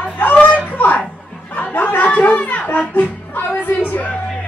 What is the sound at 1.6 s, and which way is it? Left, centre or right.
Music, left.